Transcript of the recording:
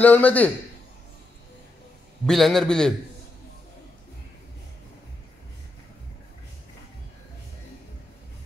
Ölmedi. Bilenler bilir.